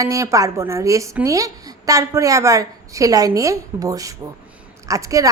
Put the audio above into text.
নিয়ে পারবো না, রেস্ট নিয়ে তারপরে আবার সেলাই নিয়ে বসবো। আজকে।